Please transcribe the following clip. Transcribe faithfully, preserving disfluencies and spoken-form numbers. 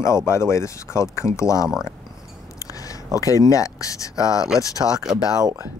Oh, by the way, this is called conglomerate. Okay, next, uh, let's talk about